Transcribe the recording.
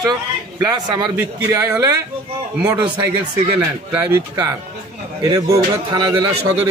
Plus আমার বিক্রি হয় হলে motor cycle second hand, private car. এটা বগুড়া থানা জেলা সদর।